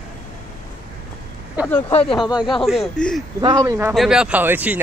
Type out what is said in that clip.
要走快点好吗？你看后面，你拍后面，你拍后面。你要不要跑回去？